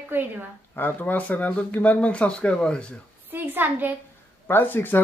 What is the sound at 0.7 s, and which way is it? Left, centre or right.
Speech, left.